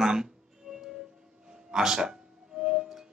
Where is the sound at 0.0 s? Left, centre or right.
Centre.